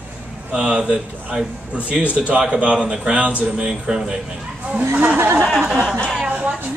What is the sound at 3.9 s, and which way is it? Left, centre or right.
Speech, centre.